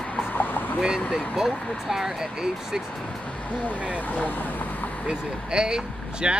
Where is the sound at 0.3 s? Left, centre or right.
Left.